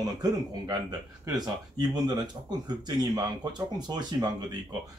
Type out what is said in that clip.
그런 공간들. 그래서 이분들은 조금 걱정이 많고 조금 소심한 것도 있고.